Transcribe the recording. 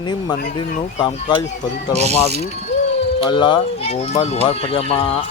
મંદિરનું કામકાજ શરૂ કરવામાં આવ્યું. પહેલાં ગોંબા લુહાર ફળિયામાં.